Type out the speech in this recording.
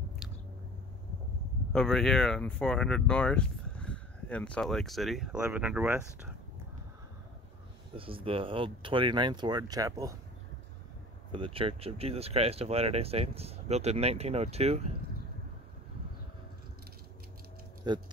Over here on 400 North in Salt Lake City, 1100 West. This is the old 29th Ward Chapel for the Church of Jesus Christ of Latter-day Saints, built in 1902. It